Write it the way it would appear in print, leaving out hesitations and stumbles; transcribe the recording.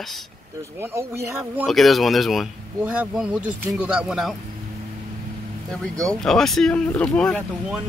There's one. Oh, we have one. Okay, there's one. There's one. We'll have one. We'll just jingle that one out. There we go. Oh, I see him, little boy. We got the one.